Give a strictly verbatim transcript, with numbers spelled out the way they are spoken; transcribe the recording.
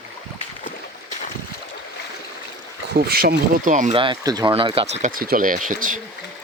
খুব সম্ভবত আমরা একটা ঝর্ণার কাছাকাছি চলে এসেছি।